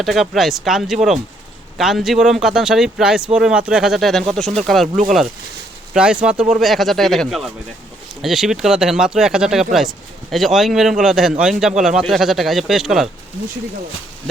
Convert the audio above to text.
টাকা প্রাইস। কাঞ্জিবরম, কাঞ্জিবরম কাতান শাড়ি প্রাইস পড়বে মাত্র 1000 টাকা। দেখেন কত সুন্দর colour, blue colour, price মাত্র পড়বে 1000 টাকা। দেখেন এই যে সিবিট কালার দেখেন, মাত্র 1000 টাকা প্রাইস। এই যে অয়িং মেরুন কালার দেখেন, অয়িং জাম কালার, মাত্র 1000 টাকা। এই যে পেস্ট কালার। মুসুরি কালার।